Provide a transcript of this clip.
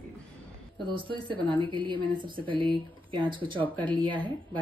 तो दोस्तों, इसे बनाने के लिए मैंने सबसे पहले एक प्याज को चॉप कर लिया है।